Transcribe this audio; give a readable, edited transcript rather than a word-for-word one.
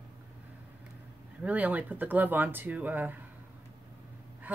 I really only put the glove on to